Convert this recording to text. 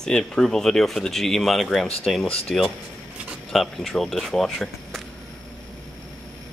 The approval video for the GE Monogram stainless steel top control dishwasher.